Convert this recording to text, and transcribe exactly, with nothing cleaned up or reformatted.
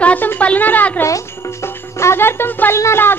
का तुम पलना राख रहे? अगर तुम पलना राख।